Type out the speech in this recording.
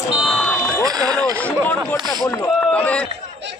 গোল হলো, সুমন গোলটা করলো। তবে।